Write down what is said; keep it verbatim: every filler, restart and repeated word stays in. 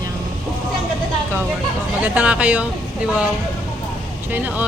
Cover ko. Maganda nga kayo. Di ba? China.